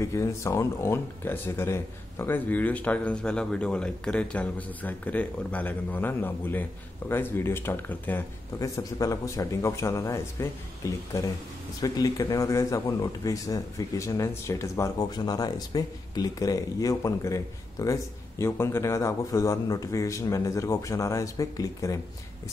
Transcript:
Notification sound on कैसे करें। तो guys video start करने से पहले वीडियो को लाइक करें, चैनल को सब्सक्राइब करें और बेल आइकन दबाना ना भूलें। तो guys video start करते हैं। तो गाइस सबसे पहले आपको सेटिंग का ऑप्शन आ रहा है, इस पर क्लिक करें। इस पर क्लिक करने के बाद गाइस आपको notification and status bar का ऑप्शन आ रहा है, इस पर क्लिक करें, ये ओपन करें। तो गाइस ये ओपन करने के बाद आपको फिर दोबारा नोटिफिकेशन मैनेजर का ऑप्शन आ रहा है, इस पर क्लिक करें।